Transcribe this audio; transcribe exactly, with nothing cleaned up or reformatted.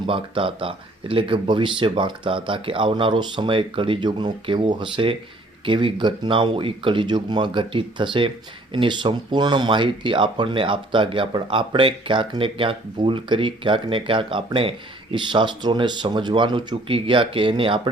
ભાગતા હતા, એટલે કે ભવિષ્ય ભાગતા હતા કે આવનારો સમય કલિયુગનો કેવો હશે, કેવી ઘટનાઓ એ કલિયુગમાં ઘટિત થશે, એની સંપૂર્ણ માહિતી આપણને આપતા ગયા. પણ આપણે ક્યાંક ને ક્યાંક ભૂલ કરી, ક્યાંક ને ક્યાંક આપણે એ શાસ્ત્રોને સમજવાનું ચૂકી ગયા કે એને આપણે.